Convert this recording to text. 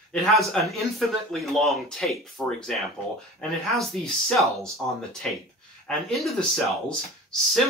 It has an infinitely long tape, for example, and it has these cells on the tape. And into the cells,